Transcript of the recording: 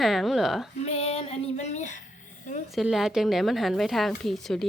หางเหรอ แม่นอันนี้มันมีหาง เสร็จแล้วจังไดมันหันไปทางพี่สุริ